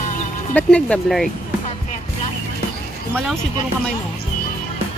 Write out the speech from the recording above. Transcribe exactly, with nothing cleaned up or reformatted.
Ba't nagba-blurred? Gumalaw siguro kamay mo.